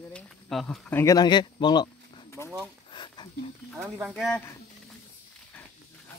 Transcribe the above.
Oh, anke nang ke, Bonglong. Bonglong. Alangli abang ke.